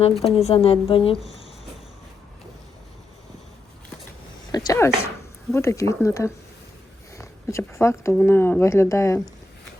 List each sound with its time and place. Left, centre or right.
0.0 s a woman's voice: left
4.5 s speech: centre